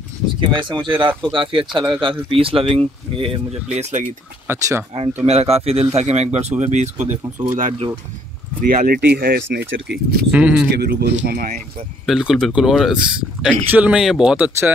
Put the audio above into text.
उसकी वजह से मुझे रात को काफ़ी अच्छा लगा, काफ़ी पीस लविंग ये मुझे प्लेस लगी थी। अच्छा। एंड तो मेरा काफ़ी दिल था कि मैं एक बार सुबह भी इसको देखूं, सो that जो रियलिटी है इस नेचर की, उसके भी रूबरू हम आए एक बार। बिल्कुल बिल्कुल, और एक्चुअल में ये बहुत अच्छा है।